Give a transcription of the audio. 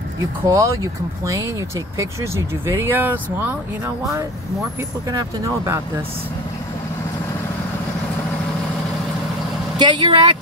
You call, you complain, you take pictures, you do videos. Well, you know what? More people are going to have to know about this. Get your act.